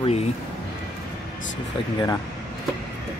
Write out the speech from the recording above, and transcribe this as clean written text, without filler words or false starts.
Let's see if I can get a